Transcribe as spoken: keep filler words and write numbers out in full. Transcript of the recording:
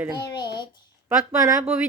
Evet. Bak bana bu.